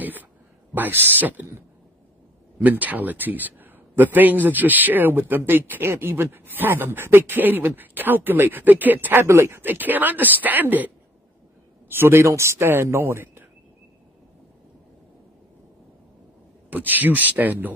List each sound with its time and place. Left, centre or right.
0.0 s a sound: right
0.7 s a man's voice: right
2.6 s a man's voice: right
11.9 s a man's voice: right
16.7 s a man's voice: right